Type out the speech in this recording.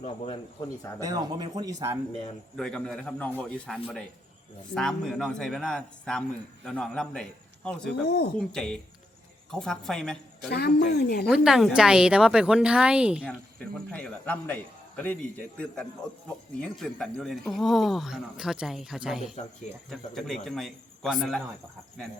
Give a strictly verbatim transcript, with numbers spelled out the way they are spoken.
น้องบ่แม่นคนอีสาน แต่น้องบ่เป็นคนอีสาน แม่น โดยกำเนิดนะครับน้องเว้าอีสานบ่ได้สามมื้อน้องใช้เวลาสามมื้อแล้วน้องล่ำได้เฮารู้สึกแบบภูมิใจ เขาฟักไฟไหมก็เลย สามมือเนี่ย อุ้ยตั้งใจแต่ว่าเป็นคนไทย แม่นเป็นคนไทยก็ล่ำได้ก็เลยดีใจตื่นตันบ่นี่ยังตื่นตันอยู่เลยนี่ โอ้เข้าใจเข้าใจ เป็นสังเกต จักจักเล็กจังไหมก่อนนั่นละ น้อยป่ะครับ แม่น